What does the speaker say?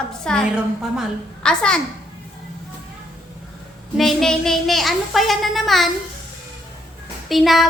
Meron pa mal. Asan? Nay, nay, nay, nay. Ano pa yan na naman?